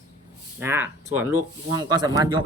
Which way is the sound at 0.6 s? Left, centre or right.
Centre.